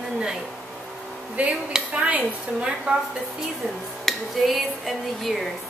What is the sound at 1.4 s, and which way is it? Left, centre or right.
A woman's voice, right.